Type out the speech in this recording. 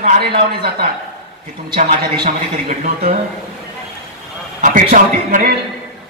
नारे लावले जातात. हे तुमच्या माझ्या देशामध्ये कधी घडलं होतं? अपेक्षा होती घडेल?